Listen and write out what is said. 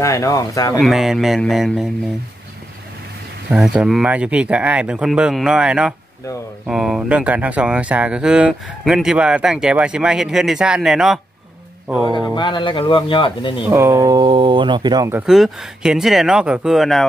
ອ້າຍນ້ອງ ສາມ ແມ່ນໆໆໆ ตอนมาอยู่พี้ก็อ้ายเป็นคนเบิ่งเนาะอ้ายเนาะ โดย อ๋อ เรื่องการฮักสองฮักษาก็คือเงินที่ว่าตั้งใจว่าสิมาเฮ็ดเฮือนเฮ็ดซานแหละเนาะ โอ้ โดย ก็ประมาณนั้นแหละ ก็รวมยอดอยู่ในนี้ โอ้ เนาะพี่น้อง ก็คือเห็นซี่แหละเนาะ ก็คืออันน่ะ